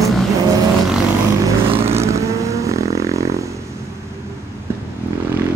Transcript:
(no speech)